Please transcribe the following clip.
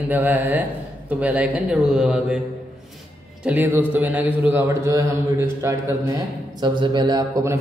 दबाया है तो बेल आइकन जरूर दबा दें। चलिए दोस्तों, बिना किसी रुकावट जो है हम वीडियो स्टार्ट करते हैं। सबसे पहले आपको अपने